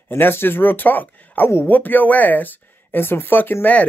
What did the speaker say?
And that's just real talk. I will whoop your ass in some fucking Madden.